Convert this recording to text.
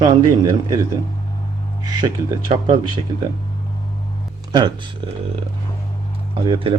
Şu an lehimlerim eridi. Şu şekilde çapraz bir şekilde. Evet. Araya telefon.